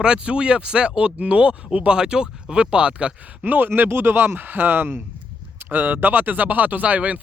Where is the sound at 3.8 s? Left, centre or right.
Right.